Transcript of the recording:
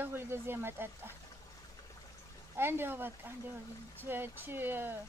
ሁልጊዜ መጠጣት እንዲያው በቃ እንዲያው።